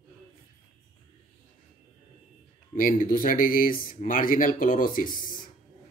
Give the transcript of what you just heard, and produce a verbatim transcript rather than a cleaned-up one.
Mainly दूसरा disease marginal chlorosis.